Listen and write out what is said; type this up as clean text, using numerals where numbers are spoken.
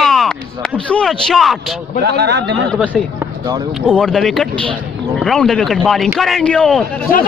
खूबसूरत shot, over the wicket, round the wicket bowling करेंगे और।